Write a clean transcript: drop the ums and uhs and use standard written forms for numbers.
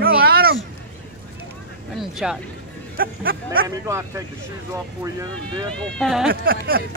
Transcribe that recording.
Go, Adam! And Chuck. Ma'am, you're going to have to take your shoes off before you enter the vehicle.